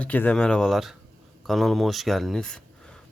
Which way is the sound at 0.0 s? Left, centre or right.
Centre.